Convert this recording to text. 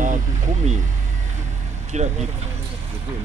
10 kila kitu.